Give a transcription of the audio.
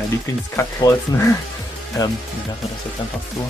Lieblingskackbolzen. Ich mache das jetzt einfach so.